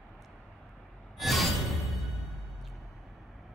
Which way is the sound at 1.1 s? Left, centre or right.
Centre.